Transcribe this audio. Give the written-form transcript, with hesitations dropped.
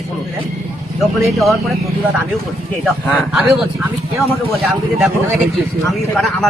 যখন এটা হওয়ার পরে প্রতিবাদ আমিও করছি যে এটা হ্যাঁ, আমিও বলছি। আমি কেউ আমাকে বলছে, আমি বলছি দেখো আমি কারণ আমার।